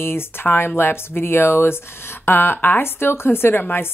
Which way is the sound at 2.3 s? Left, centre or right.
Left.